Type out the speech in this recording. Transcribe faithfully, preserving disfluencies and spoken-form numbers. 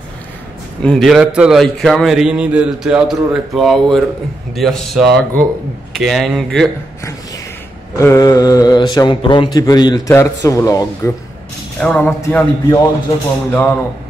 In diretta dai camerini del Teatro Repower di Assago Gang. Eh, siamo pronti per il terzo vlog. È una mattina di pioggia qua a Milano.